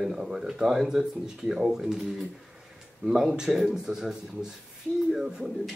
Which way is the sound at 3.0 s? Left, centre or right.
Right.